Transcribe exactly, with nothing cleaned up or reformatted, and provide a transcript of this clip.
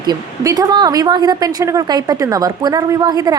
വിധവ, അവിവാഹിത പെൻഷനുകൾ കൈപ്പറ്റുന്നവർ പുനർവിവാഹിതരാ.